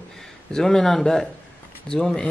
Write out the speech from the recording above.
Zoom in on that. Zoom in.